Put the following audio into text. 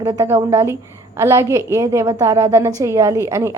జాగ్రత్తగా ఉండాలి, అలాగే ఏ దేవత ఆరాధన చేయాలి అని.